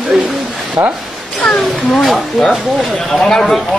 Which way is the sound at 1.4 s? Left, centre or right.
Centre.